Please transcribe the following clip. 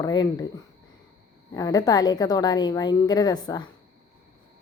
ഉണ്ട്. അവന്റെ തലയൊക്കെ തൊടാനേ ഭയങ്കര രസമാണ്.